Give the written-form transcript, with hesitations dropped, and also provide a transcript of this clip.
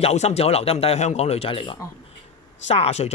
有心至可以留得咁低，香港女仔嚟㗎，30歲。